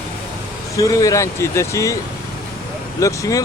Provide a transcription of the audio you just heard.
शूरवीरांची जशी लक्ष्मी.